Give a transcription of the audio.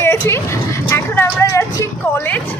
গেছি, এখন আমরা যাচ্ছি কলেজ।